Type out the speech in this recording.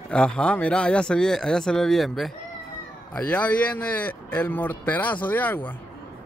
Ajá, mira, allá se ve bien, ¿ves? Allá viene el morterazo de agua.